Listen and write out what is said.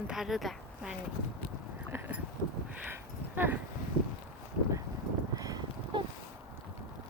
다르다, 많이.